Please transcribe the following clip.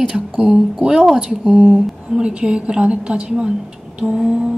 자꾸 꼬여가지고 아무리 계획을 안 했다지만 좀 더.